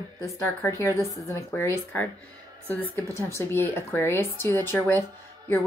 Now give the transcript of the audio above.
The Star card here, this is an Aquarius card. So this could potentially be Aquarius too that you're with. You're